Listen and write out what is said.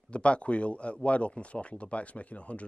The back wheel at wide open throttle, the bike's making 100.